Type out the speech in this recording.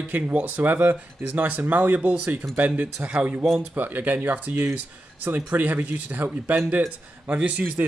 Whatsoever. It's nice and malleable, so you can bend it to how you want, but again, you have to use something pretty heavy duty to help you bend it. And I've just used